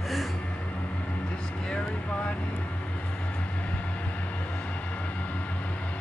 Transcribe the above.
Is this scary, Bonnie?